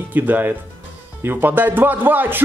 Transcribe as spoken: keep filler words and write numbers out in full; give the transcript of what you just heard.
И кидает. И выпадает два два.